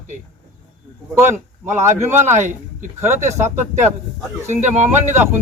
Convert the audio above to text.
पण मला अभिमान आहे की खरं ते सातत्यात शिंदे मामांनी दाखवून.